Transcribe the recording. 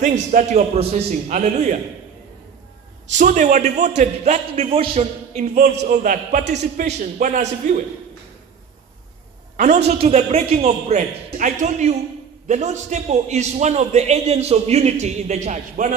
Things that you are processing. Hallelujah. So they were devoted. That devotion involves all that. Participation. Bwana asifiwe. And also to the breaking of bread. I told you the Lord's table is one of the agents of unity in the church. Bwana.